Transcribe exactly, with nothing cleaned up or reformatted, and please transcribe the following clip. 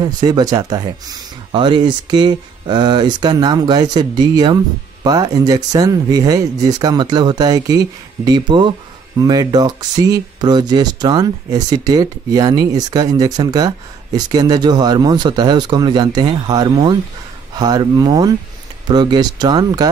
से बचाता है। और इसके इसका नाम guys D M पा इंजेक्शन भी है, जिसका मतलब होता है कि डिपो मेडॉक्सी प्रोजेस्ट्रॉन एसीटेट, यानी इसका इंजेक्शन का इसके अंदर जो हार्मोन्स होता है उसको हम लोग जानते हैं hormone hormone progesterone का।